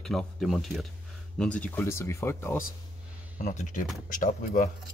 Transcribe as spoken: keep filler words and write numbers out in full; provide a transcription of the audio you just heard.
Knauf demontiert. Nun sieht die Kulisse wie folgt aus. Und noch den Stab rüber.